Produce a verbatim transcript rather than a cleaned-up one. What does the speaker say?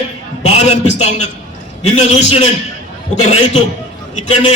బాధ అనిపిస్తా ఉన్నది. నిన్న చూసిన నేను ఒక రైతు ఇక్కడనే.